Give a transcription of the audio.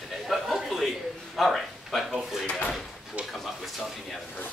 Today, but hopefully, all right, but hopefully we'll come up with something you haven't heard.